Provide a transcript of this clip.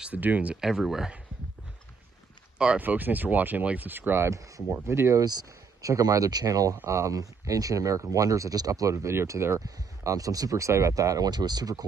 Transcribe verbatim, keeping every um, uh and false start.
Just the dunes everywhere. All right, folks, thanks for watching. Like, subscribe for more videos. Check out my other channel, um, Ancient American Wonders. I just uploaded a video to there, um, so I'm super excited about that. I went to a super cool